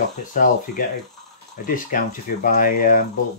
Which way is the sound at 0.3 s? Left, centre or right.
Left.